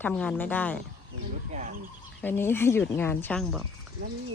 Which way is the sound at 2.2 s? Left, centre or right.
Centre.